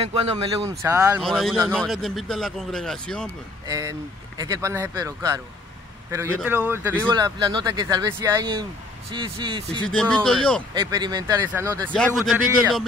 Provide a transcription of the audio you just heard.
En cuando me leo un salmo, alguna Ahora dile al man nota. Que te invita a la congregación, pues. Es que el pana es Pedro Caro. Pero yo te digo la nota que tal vez si alguien... Sí. ¿Y si te invito yo? Experimentar esa nota. Sí me ya, pues te invito el gustaría.